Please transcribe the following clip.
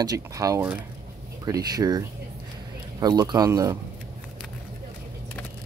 Magic Power, pretty sure. If I look on the